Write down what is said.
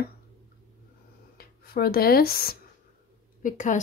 For this, because